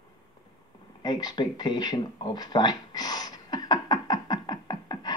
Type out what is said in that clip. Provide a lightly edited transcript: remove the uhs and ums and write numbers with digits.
Expectation of thanks.